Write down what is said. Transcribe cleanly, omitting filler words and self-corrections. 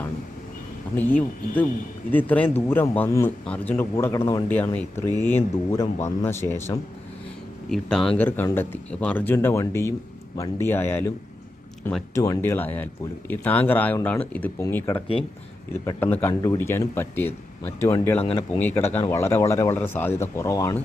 കാരണം ഇത് ഇത്രയും ദൂരം വന്ന് അർജുന്റെ കൂടെ കിടന്ന വണ്ടിയാണ്. ഇത്രയും ദൂരം വന്ന ശേഷം ഈ ടാങ്കർ കണ്ടെത്തി. അപ്പോൾ അർജുന്റെ വണ്ടിയായാലും മറ്റു വണ്ടികളായാൽ പോലും ഈ ടാങ്കർ ആയതുകൊണ്ടാണ് ഇത് പൊങ്ങിക്കിടക്കുകയും ഇത് പെട്ടെന്ന് കണ്ടുപിടിക്കാനും പറ്റിയത്. മറ്റു വണ്ടികൾ അങ്ങനെ പൊങ്ങിക്കിടക്കാൻ വളരെ വളരെ വളരെ സാധ്യത കുറവാണ്.